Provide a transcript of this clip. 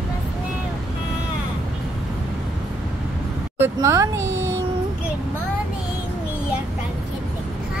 มาแล้วค่ะ Good morning. Good morning. We are from Kindergarten.